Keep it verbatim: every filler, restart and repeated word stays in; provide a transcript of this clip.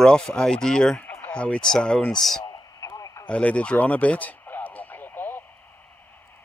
Rough idea how it sounds. I let it run a bit.